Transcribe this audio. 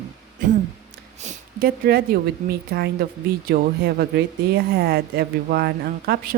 Get ready with me kind of video. Have a great day ahead, everyone. Ang caption.